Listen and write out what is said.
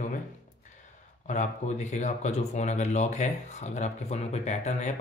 में, और आपको दिखेगा आपका जो फ़ोन अगर लॉक है, अगर आपके फ़ोन में कोई पैटर्न है।